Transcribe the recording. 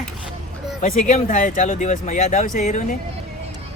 પછી કેમ થાય? ચાલુ દિવસમાં યાદ આવશે હીરુની?